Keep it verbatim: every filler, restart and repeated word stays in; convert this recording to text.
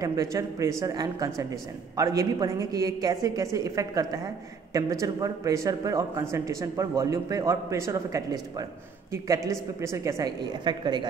Temperature, pressure and concentration. और ये भी पढ़ेंगे कि ये कैसे कैसे इफेक्ट करता है टेम्परेचर पर, प्रेशर पर और कंसंट्रेशन पर, वॉल्यूम पर और pressure of a catalyst पर, कि कैटलिस्ट पे प्रेशर कैसा इफेक्ट करेगा।